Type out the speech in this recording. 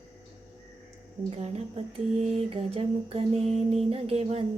ಗಣಪತಿಯೇ ಗಜಮುಖನೇ ನಿನಗೆ.